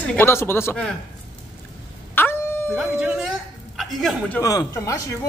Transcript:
못 왔어, 못 왔어. 예. 들어가기 전에 이게 먼저 좀 마시고.